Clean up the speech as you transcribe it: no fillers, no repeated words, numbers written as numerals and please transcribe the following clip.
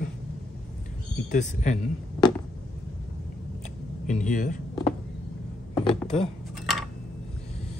This in here with the.